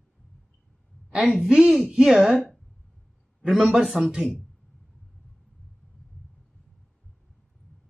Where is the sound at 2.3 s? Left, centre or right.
Centre.